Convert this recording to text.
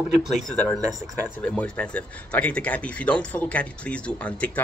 To places that are less expensive and more expensive. Talking to Cappy. If you don't follow Cappy, please do on TikTok.